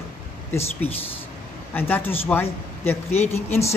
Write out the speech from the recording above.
this peace. And that is why they are creating